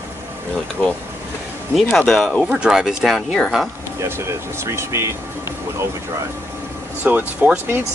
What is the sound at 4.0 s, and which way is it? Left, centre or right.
Speech, right.